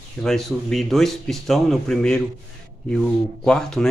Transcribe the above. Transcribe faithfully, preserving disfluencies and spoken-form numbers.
Vai subir dois pistão, no primeiro e o quarto, né?